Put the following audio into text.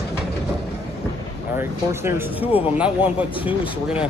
All right, of course, there's two of them, not one, but two. So we're gonna